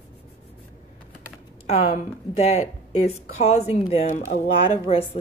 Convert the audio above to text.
That is causing them a lot of restlessness.